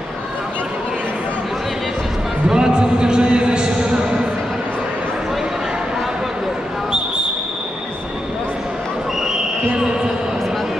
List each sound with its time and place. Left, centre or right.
2.4 s a man's voice: centre